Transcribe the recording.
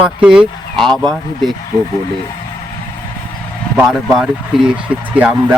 তোমাকে আবার দেখব বলে। বারবার ফিরে এসেছি আমরা।